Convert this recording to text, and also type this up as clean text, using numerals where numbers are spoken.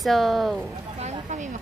So, Paano kami?